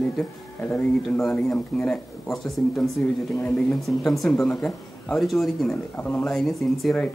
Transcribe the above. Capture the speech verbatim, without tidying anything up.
ഇടവൈകിട്ടുണ്ടോ, അല്ലെങ്കിൽ നമുക്കിങ്ങനെ കുറച്ച് സിംറ്റംസ് ചോദിച്ചിട്ട് ഇങ്ങനെ എന്തെങ്കിലും സിംറ്റംസ് ഉണ്ടോ എന്നൊക്കെ അവർ ചോദിക്കുന്നുണ്ട്. അപ്പോൾ നമ്മൾ അതിന് സിൻസിയറായിട്ട്.